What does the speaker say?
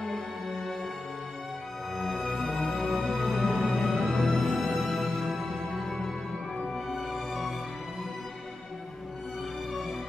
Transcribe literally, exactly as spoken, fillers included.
(no speech)